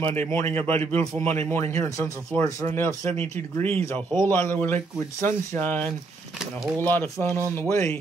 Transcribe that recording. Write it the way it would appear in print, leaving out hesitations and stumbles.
Monday morning, everybody. Beautiful Monday morning here in Central Florida. Starting out 72 degrees, a whole lot of liquid sunshine, and a whole lot of fun on the way.